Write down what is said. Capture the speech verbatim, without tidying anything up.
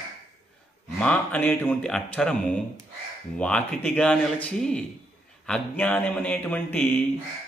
మా అనేటువంటి అక్షరము వాకిటిగా నిలిచి అజ్ఞానమనేటువంటి.